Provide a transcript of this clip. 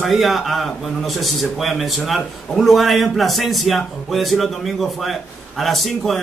Ahí bueno, no sé si se puede mencionar, a un lugar ahí en Plasencia, puede decir los domingos, fue a las 5 de